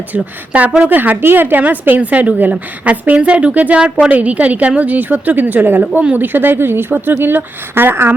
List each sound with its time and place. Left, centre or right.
0.1 s a woman's voice: right